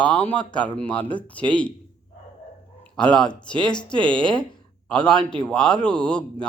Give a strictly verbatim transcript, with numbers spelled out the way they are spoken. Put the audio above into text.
కర్మలు చేయి. అలా చేస్తే అలాంటి వారు.